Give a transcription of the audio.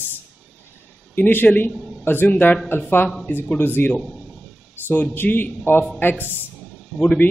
Initially, assume that alpha is equal to 0. So g of x would be